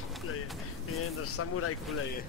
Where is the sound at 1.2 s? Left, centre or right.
Left.